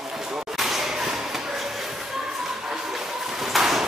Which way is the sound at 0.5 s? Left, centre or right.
Centre.